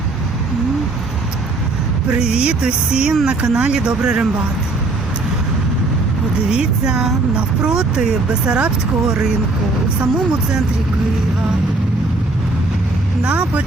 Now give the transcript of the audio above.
Привіт усім на каналі Добрий Рембат. Подивіться, навпроти Бесарабського ринку, у самому центрі Києва. На